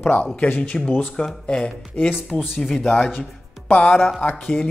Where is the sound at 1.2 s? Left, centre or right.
Centre.